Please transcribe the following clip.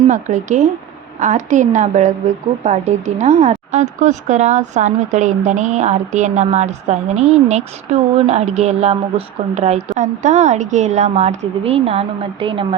ಮಕ್ಕಳಿಗೆ ಆರತಿಯನ್ನು ಬೆಳಗಬೇಕು ಪಾಡ್ಯ ದಿನ. ಅದಕ್ಕೋಸ್ಕರ ಸಾನ್ವಿ ಕಡೆಯಿಂದನೇ ಆರತಿಯನ್ನು ಮಾಡಿಸ್ತಾ ಇದ್ದೀನಿ. ನೆಕ್ಸ್ಟು ಅಡುಗೆ ಎಲ್ಲ ಮುಗಿಸ್ಕೊಂಡ್ರಾಯ್ತು ಅಂತ ಅಡುಗೆ ಎಲ್ಲ ಮಾಡ್ತಿದ್ವಿ ನಾನು ಮತ್ತು ನಮ್ಮ.